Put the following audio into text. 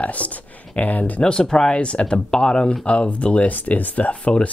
Best. And no surprise, at the bottom of the list is the